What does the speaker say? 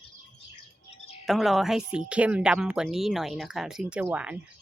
ต้องรอให้สีเข้มดำกว่านี้หน่อยนะคะถึงจะหวาน